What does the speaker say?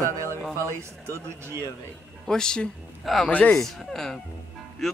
Ela me fala isso todo dia, velho. Oxi. Ah, mas e aí? É, eu